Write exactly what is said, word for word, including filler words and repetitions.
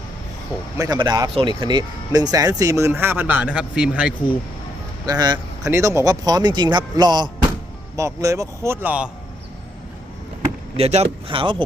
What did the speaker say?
โอ้โหไม่ธรรมดาครับโซนิกคันนี้ หนึ่งแสนสี่หมื่นห้าพัน บาทนะครับ ฟิล์มไฮคู นะฮะ คันนี้ต้องบอกว่าพร้อมจริง ๆ ครับ รอ บอกเลยว่าโคตรหล่อ เดี๋ยวจะหาว่าผม